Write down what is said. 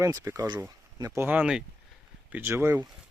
Принципі, кажу, непоганий, підживив.